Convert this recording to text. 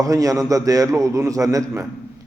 Allah'ın yanında değerli olduğunu zannetme.